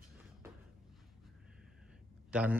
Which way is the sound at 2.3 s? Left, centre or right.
Centre.